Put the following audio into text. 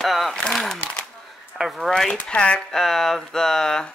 A variety pack of the